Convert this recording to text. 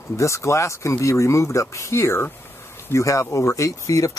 This glass can be removed up here. You have over 8 feet of